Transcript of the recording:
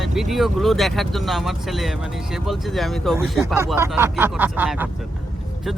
ভিডিওগুলো দেখার জন্য আমার ছেলে, মানে সে বলছে যে আমি তো অবশ্যই পাবো, আপনারা কি করছেন না করছেন।